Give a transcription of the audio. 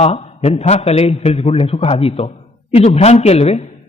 ಎಂಥ ಕಲೆ ಹೇಳಿದ ಕೂಡಲೇ ಸುಖ ಆದೀತು. ಇದು ಭ್ರಾಂತಿ ಅಲ್ವೇ?